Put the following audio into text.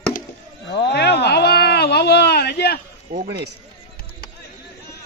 અરે વાહ વાહ વાહ વાહ રાજા. 19.